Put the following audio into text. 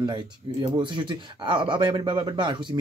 Moonlight, yabo. Sisho ukuthi abanye abantu bangasho ukuthi.